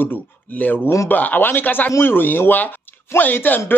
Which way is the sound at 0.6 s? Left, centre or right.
Left.